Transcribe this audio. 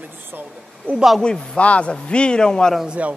O bagulho vaza, vira um aranzel.